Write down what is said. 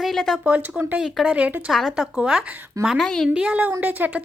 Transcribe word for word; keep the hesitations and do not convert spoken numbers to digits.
నర్సరీలతో పోల్చుకుంటే ఇక్కడ రేటు చాలా తక్కువ. మన ఇండియాలో ఉండే చెట్ల.